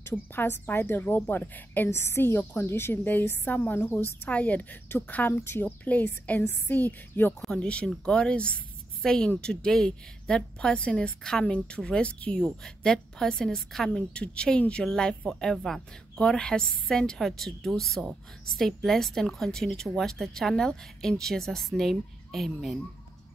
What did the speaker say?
To pass by the robot and see your condition. There is someone who's tired to come to your place and see your condition. God is saying today that person is coming to rescue you. That person is coming to change your life forever. God has sent her to do so. Stay blessed and continue to watch the channel. In Jesus' name, amen.